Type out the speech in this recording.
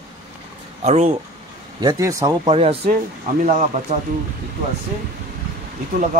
Aru yate sabo pari ase, ami laga bacha tu etu ase. Etu laga.